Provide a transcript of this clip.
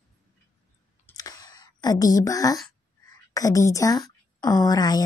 अदीबा, खदीजा और आयत।